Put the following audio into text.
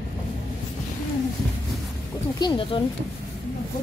Kus mu kindad on?